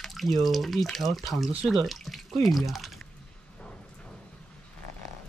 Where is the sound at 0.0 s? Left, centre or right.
Centre.